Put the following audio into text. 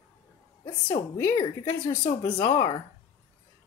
That's so weird. You guys are so bizarre.